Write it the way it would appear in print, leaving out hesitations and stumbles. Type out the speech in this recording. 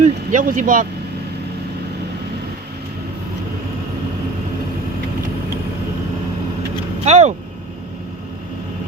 เดี๋ยวกูสิบอก เอ้า